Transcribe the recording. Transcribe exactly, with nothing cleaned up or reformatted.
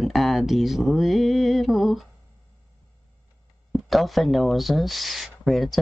And add these little dolphin noses right at the